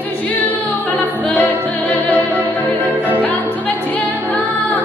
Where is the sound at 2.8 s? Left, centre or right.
Right.